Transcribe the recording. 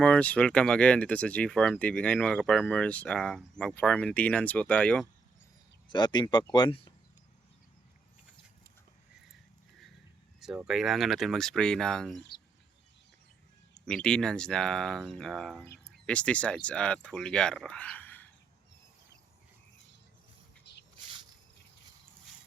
Farmers, welcome again dito sa G Farm TV. Ngayon mga ka-farmers, mag-farm maintenance po tayo sa ating pakwan. So kailangan natin mag-spray ng maintenance ng pesticides at foliar.